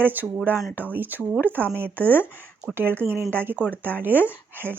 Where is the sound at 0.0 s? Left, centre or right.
Right.